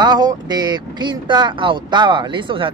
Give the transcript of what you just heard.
Bajo de quinta a octava, listo, o sea,